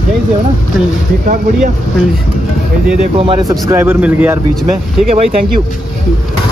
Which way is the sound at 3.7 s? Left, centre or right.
Centre.